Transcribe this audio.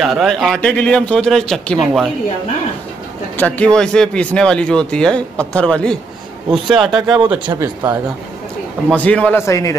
आ रहा है आटे के लिए हम सोच रहे हैं चक्की मंगवाए। चक्की वो ऐसे पीसने वाली जो होती है पत्थर वाली, उससे आटा क्या बहुत अच्छा पीसता है। मशीन वाला सही नहीं।